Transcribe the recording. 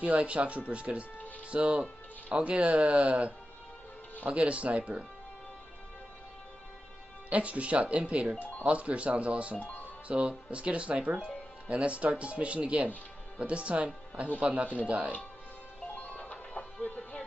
Feel like Shock Troopers good. So I'll get a sniper. Extra shot, Impator, Oscar sounds awesome. So let's get a sniper and let's start this mission again. But this time, I hope I'm not gonna die.